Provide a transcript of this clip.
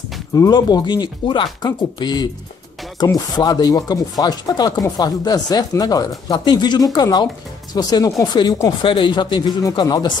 Lamborghini Huracan Coupé, camuflada aí, uma camuflagem, tipo aquela camuflagem do deserto, né, galera? Já tem vídeo no canal, se você não conferiu, confere aí, já tem vídeo no canal dessa